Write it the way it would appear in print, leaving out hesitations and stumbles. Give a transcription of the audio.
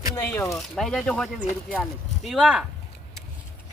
નહીં હવે. લઈ જજો હોજે 20 રૂપિયા આલે. પીવા.